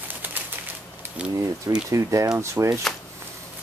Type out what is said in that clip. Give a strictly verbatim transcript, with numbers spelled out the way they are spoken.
We need a three two down switch.